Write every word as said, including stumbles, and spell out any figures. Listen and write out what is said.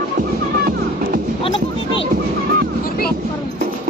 ଅନୁପମ ଦିଦି।